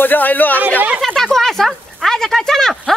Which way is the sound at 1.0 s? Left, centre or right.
Centre.